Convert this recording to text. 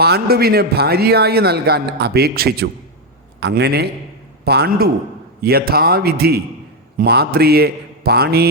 പാണ്ഡുവിന് ഭാര്യയായി നൽകാൻ അപേക്ഷിച്ചു. അങ്ങനെ പാണ്ഡു യഥാവിധി മാദ്രിയെ പാണി